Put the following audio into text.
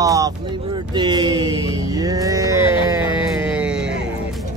Flavor Day! Yay!